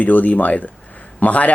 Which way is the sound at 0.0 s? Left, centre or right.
Left.